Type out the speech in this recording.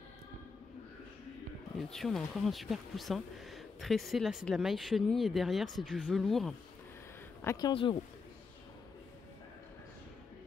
Et au-dessus, on a encore un super coussin tressé. Là, c'est de la maille chenille et derrière, c'est du velours à 15 €.